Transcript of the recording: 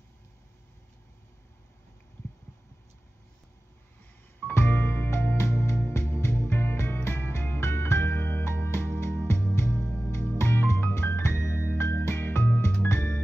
(no speech)